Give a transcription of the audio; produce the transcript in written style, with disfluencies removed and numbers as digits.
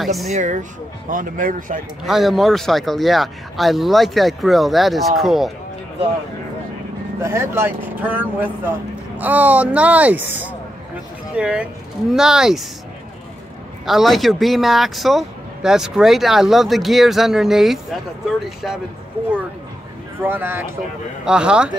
The mirrors on the motorcycle. On the motorcycle, yeah. I like that grill. That is cool. The headlights turn with the... Oh, nice. With the steering. Nice. I like your beam axle. That's great. I love the gears underneath. That's a 37 Ford front axle. Uh-huh.